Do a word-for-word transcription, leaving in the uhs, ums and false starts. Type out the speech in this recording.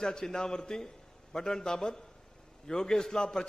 चिन्हावरती button दाबत योगेशला.